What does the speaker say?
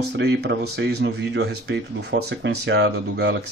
Mostrei para vocês no vídeo a respeito do foto sequenciada do Galaxy.